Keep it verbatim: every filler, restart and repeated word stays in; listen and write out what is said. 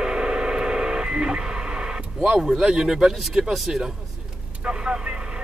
Waouh, là, il y a une balise qui est passée, là.